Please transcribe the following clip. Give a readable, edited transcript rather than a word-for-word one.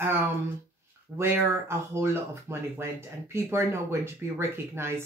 where a whole lot of money went, and people are now going to be recognized.